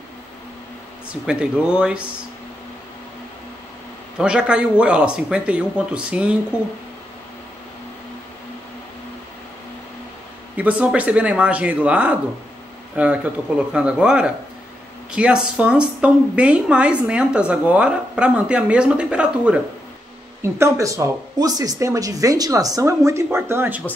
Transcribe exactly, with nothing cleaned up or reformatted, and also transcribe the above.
cinquenta e dois. Então já caiu, olha lá, cinquenta e um ponto cinco. E vocês vão perceber na imagem aí do lado, uh, que eu tô colocando agora, que as fãs estão bem mais lentas agora para manter a mesma temperatura. Então, pessoal, o sistema de ventilação é muito importante. Você